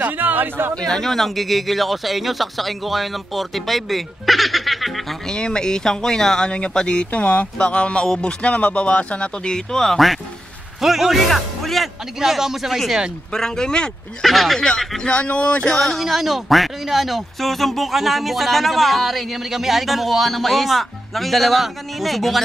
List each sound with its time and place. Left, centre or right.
0.0 s speech: right
0.8 s speech: centre
5.3 s speech: centre
10.8 s a man's voice: centre
13.3 s speech: centre
14.2 s speech: centre
14.6 s speech: centre
16.0 s speech: centre